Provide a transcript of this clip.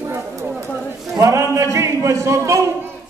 45 sono tu.